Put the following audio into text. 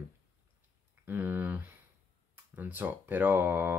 Non so, però.